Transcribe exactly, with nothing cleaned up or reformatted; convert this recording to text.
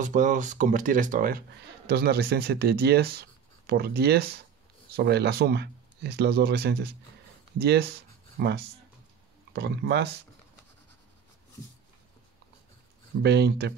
Podemos convertir esto, a ver. Entonces una resistencia de diez por diez sobre la suma. Es las dos resistencias. diez más, perdón, más veinte.